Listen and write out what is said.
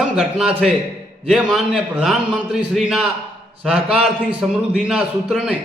ઘટના છે, જે માન્ય પ્રધાનમંત્રીશ્રીના સહકારથી સમૃદ્ધિના સૂત્રને.